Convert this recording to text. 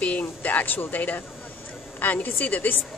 Being the actual data. And you can see that this